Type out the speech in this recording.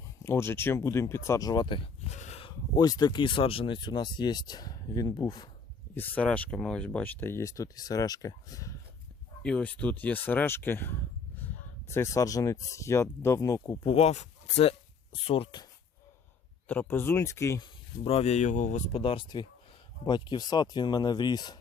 Отже, чим будемо підсаджувати? Ось такий саджанець у нас є. Він був із сережками. Ось бачите, є тут і сережки. І ось тут є сережки. Цей саджанець я давно купував. Це сорт трапезунський. Брав я його в господарстві "Батьків сад". Він мене вріс.